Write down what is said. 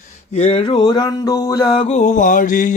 ഏഴു രണ്ടു ലഘു വാഴി.